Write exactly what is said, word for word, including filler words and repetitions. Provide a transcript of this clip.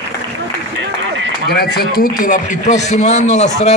Grazie a tutti, il prossimo anno la strada.